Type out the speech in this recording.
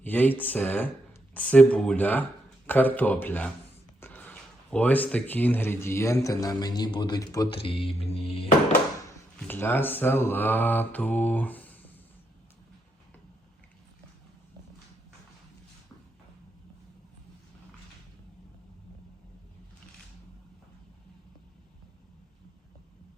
Яйце, цибуля, картопля. Ось такі інгредієнти на мені будуть потрібні для салату.